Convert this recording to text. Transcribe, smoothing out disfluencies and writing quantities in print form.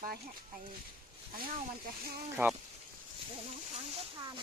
ปลาแห้งไอ้ เง่ามันจะแห้ง ครับ แต่น้องช้างก็ทาน